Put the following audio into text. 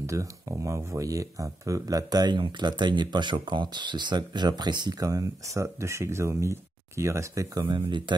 Au moins vous voyez un peu la taille, donc la taille n'est pas choquante, c'est ça que j'apprécie quand même, ça de chez Xiaomi, qui respecte quand même les tailles.